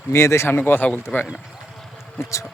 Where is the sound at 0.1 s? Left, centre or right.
Left.